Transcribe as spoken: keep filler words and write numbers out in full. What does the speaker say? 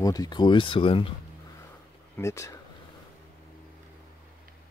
Nur die größeren mit.